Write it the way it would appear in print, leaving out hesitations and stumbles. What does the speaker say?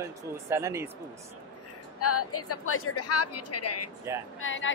To Sileni's booth. It's a pleasure to have you today. Yeah. And I